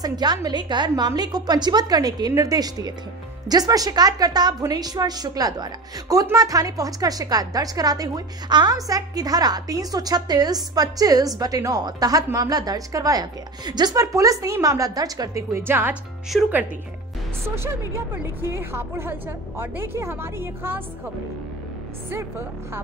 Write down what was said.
संज्ञान में लेकर मामले को पंजीबद्ध करने के निर्देश दिए थे, जिस पर शिकायतकर्ता भुवनेश्वर शुक्ला द्वारा कोतमा थाने पहुंचकर शिकायत दर्ज कराते हुए आर्म्स एक्ट की धारा 336 25/9 तहत मामला दर्ज करवाया गया, जिस पर पुलिस ने मामला दर्ज करते हुए जांच शुरू कर दी है। सोशल मीडिया पर लिखिए हापुड़ हलचल और देखिए हमारी ये खास खबरें सिर्फ।